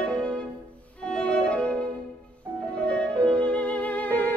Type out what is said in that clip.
(no speech)